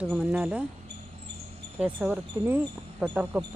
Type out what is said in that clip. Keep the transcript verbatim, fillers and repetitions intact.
முன்னால் கேசவர்த்தினி, பட்டர்கப்.